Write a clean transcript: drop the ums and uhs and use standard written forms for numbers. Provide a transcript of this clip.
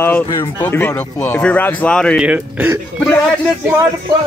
Pimp a butterfly. If he raps louder, you. But I just wanna.